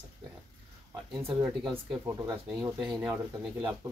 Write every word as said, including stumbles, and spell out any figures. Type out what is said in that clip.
सकते हैं। और इन सभी आर्टिकल्स के फोटोग्राफ्स नहीं होते हैं, इन्हें ऑर्डर करने के लिए आपको।